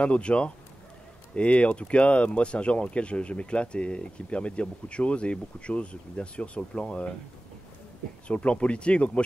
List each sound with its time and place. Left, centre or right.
0.0 s speech: left
8.3 s speech: left